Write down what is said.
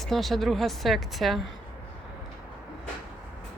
Наша друга секція.